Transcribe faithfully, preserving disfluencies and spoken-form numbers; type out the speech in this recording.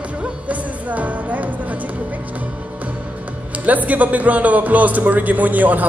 True. This is the guy who's gonna take your picture. Let's give a big round of applause to Murigi Munyi on her.